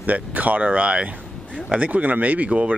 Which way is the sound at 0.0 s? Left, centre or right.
Right.